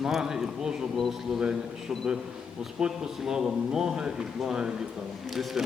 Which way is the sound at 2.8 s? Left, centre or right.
Centre.